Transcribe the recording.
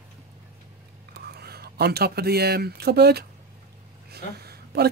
On top of the cupboard. Huh? But